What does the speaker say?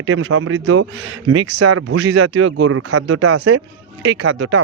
Item সমৃদ্ধ mixer ভুসি জাতীয় গরুর খাদ্যটা আছে, এই খাদ্যটা।